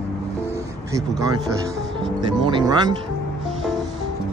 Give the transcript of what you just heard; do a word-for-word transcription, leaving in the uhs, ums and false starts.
People going for their morning run.